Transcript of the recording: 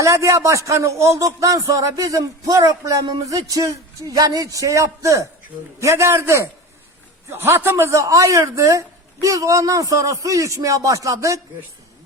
Belediye başkanı olduktan sonra bizim problemimizi yani şey yaptı, giderdi. Hatımızı ayırdı. Biz ondan sonra su içmeye başladık.